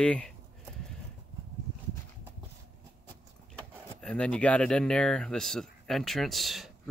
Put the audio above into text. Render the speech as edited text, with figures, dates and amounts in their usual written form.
And then you got it in there, this entrance.